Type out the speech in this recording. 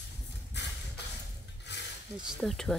Lawv tsis tau rhuav.